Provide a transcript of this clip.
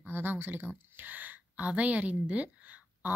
அதை தான் அவங்க சொல்லியிருக்காங்க. அவையறிந்து.